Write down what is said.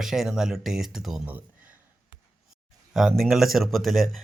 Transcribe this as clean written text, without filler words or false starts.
പക്ഷേ അതിന് നല്ലൊരു ടേസ്റ്റ് തോന്നുന്നത്. നിങ്ങളുടെ ചെറുപ്പത്തിൽ.